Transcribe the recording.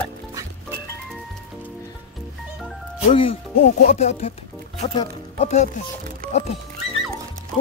여기, 그 앞에, 앞에, 앞에, 앞에, 앞에, 앞에, 앞에, 앞에.